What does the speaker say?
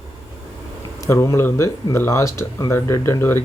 ரூமில் இருந்து இந்த லாஸ்ட் அந்த டெட் எண்டு வரைக்கும்.